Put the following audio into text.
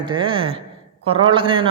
అంటే కుర్రోళ్ళకి నేను.